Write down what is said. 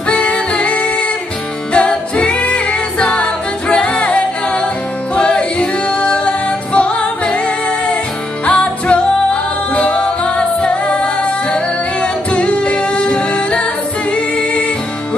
Believe the tears of the dragon for you and for me. I throw myself into the sea.